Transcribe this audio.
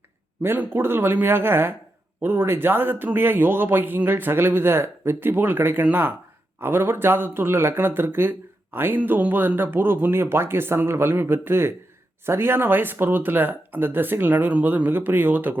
மேலும் கூடுதல் வலிமையாக ஒருவருடைய ஜாதகத்தினுடைய யோக பாக்கியங்கள் சகலவித வெற்றி புகழ் கிடைக்கணும்னா அவரவர் ஜாதகத்துள்ள லக்கணத்திற்கு 5, 9 என்ற பூர்வ புண்ணிய பாக்கியஸ்தானங்கள் வலிமை பெற்று சரியான வயசு பருவத்தில் அந்த திசைகள் நடைபெறும்போது மிகப்பெரிய யோகத்தை.